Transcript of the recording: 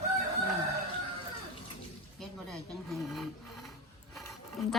เฮ็ดบ่ได้จังให้ ต